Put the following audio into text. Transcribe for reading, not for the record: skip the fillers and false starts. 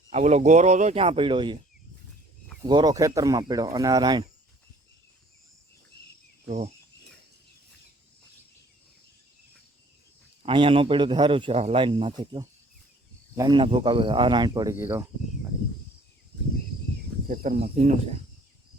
આ બોલો ગોરો જો ક્યાં પડ્યો છે, ગોરો ખેતરમાં પડ્યો. અને આ રાયણ જો અહીંયા ન પડ્યું તો સારું છે. આ લાઈનમાંથી કયો લાઈનના ભૂકા બધા આ રાયણ પડી ગઈ. તો ખેતરમાં ભીનું છે.